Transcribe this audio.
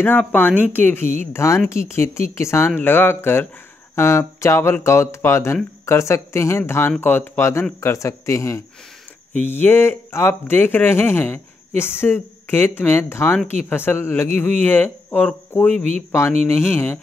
बिना पानी के भी धान की खेती किसान लगाकर चावल का उत्पादन कर सकते हैं, धान का उत्पादन कर सकते हैं। ये आप देख रहे हैं, इस खेत में धान की फसल लगी हुई है और कोई भी पानी नहीं है।